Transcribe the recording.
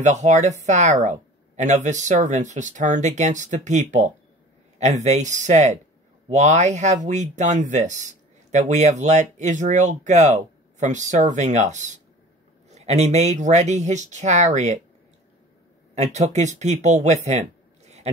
The heart of Pharaoh and of his servants was turned against the people. And they said, "Why have we done this, that we have let Israel go from serving us?" And he made ready his chariot and took his people with him.